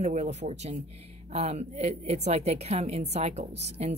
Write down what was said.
The Wheel of Fortune. It's like they come in cycles. And